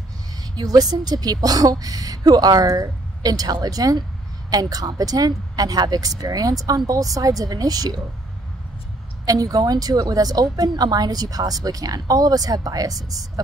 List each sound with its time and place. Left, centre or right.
0.6 s a woman's voice: right
9.2 s a woman's voice: right